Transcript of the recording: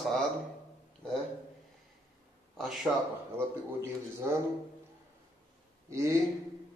Né? A chapa, ela pegou deslizando e